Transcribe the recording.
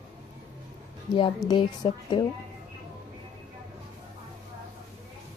ये आप देख सकते हो।